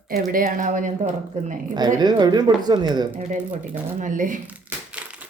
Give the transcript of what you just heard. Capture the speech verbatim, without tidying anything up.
എവിടെയാണാവോ ഞാൻ തുറക്കുന്നത്? എവിടെയും എവിടെയും പൊട്ടിച്ചോ നീ അത്? എവിടെയാലും പൊട്ടിക്കാം, നല്ലേ.